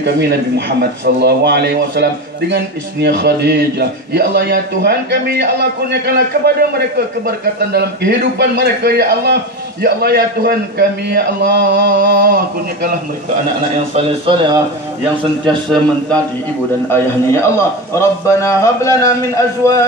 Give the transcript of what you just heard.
Kami Nabi Muhammad sallallahu alaihi wasallam dengan isteri Khadijah. Ya Allah, ya Tuhan kami, ya Allah, kurniakanlah kepada mereka keberkatan dalam kehidupan mereka, ya Allah. Ya Allah, ya Tuhan kami, ya Allah, kurniakanlah mereka anak-anak yang saleh-salehah yang sentiasa mentaati ibu dan ayahnya, ya Allah. Rabbana hab lana min azwaj.